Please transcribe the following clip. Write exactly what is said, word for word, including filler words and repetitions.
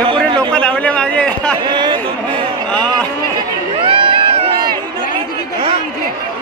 पुरे लोक धावले मागे. हा.